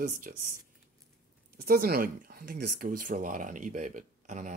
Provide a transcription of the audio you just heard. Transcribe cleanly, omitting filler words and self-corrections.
This doesn't really, I don't think this goes for a lot on eBay, but I don't know.